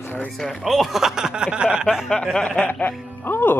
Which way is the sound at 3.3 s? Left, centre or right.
Left.